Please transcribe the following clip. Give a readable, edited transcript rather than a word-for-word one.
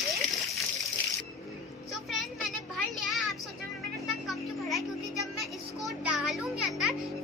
So friends, मैंने भर लिया है। आप सोच रहे हो मैंने इतना कम क्यों भरा है, क्योंकि जब मैं इसको डालूंगी अंदर।